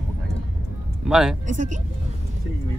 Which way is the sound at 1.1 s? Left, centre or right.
Centre.